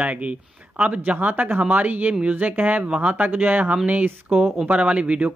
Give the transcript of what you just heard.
जाएगी। अब जहां तक हमारी ये म्यूज़िक है वहां तक जो है हमने इसको ऊपर वाली वीडियो।